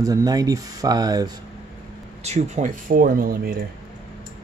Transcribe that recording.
A 95, 2.4 millimeter.